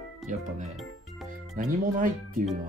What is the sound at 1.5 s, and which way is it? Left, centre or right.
Speech, right.